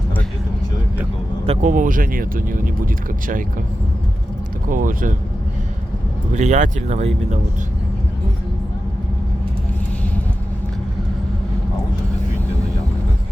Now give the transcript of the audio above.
Ради этого человек ехал на Такого уже нету, не будет, как Чайка. Такого уже влиятельного именно вот. Мгм. А он же действительно явно.